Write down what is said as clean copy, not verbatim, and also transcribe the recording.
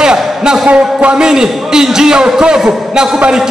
Na kuamini injili ya wokovu na kubarikiwa.